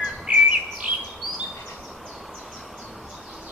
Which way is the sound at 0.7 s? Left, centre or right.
Centre.